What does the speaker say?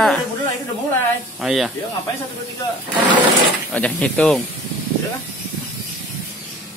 Udah mulai, udah mulai. Oh iya. Dia ngapain 1 2 3? Oh, jangan hitung. Udah kan?